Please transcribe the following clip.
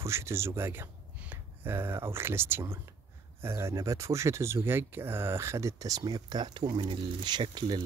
فرشة الزجاجة أو الكلاستيمون. نبات فرشة الزجاج خد التسمية بتاعته من الشكل.